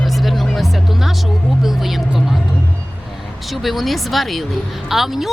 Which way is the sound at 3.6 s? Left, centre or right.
Centre.